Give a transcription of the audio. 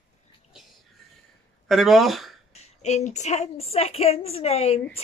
Any more? In 10 seconds, name